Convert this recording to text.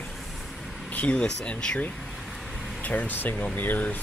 Keyless entry, turn signal mirrors.